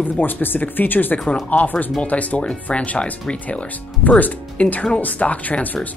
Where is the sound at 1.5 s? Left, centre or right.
Left.